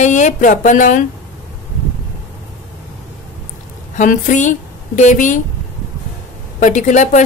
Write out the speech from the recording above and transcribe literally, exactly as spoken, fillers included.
ये proper noun. Humphry Davy particular.